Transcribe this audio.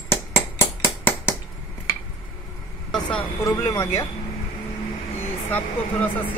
थोड़ा सा प्रॉब्लम आ गया, ये सांप को थोड़ा सा।